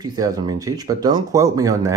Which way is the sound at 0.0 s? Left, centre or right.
Centre.